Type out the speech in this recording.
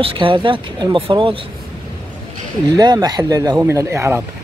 هذاك المفروض لا محل له من الإعراب.